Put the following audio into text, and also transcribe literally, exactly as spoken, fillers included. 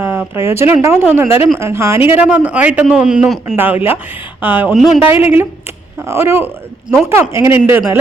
പ്രയോജനം ഉണ്ടാവും തോന്നുന്നു. എന്തായാലും ഹാനികരമായിട്ടൊന്നും ഒന്നും ഉണ്ടാവില്ല. ഒന്നും ഉണ്ടായില്ലെങ്കിലും ഒരു നോക്കാം എങ്ങനെയുണ്ട് എന്ന്, അല്ലേ?